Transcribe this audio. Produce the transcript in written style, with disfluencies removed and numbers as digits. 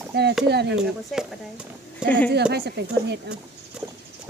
แต่ละเทื่อนี่ ก็บ่แซ่บปานใด แต่ละเทื่อไผจะเป็นคนเฮ็ดเอา?